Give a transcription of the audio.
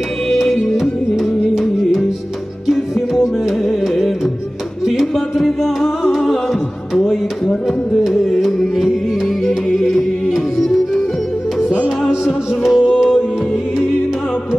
Και θυμούμαι την πατρίδα μ', όι Καραντενίζ. Θάλασσας βόηνα.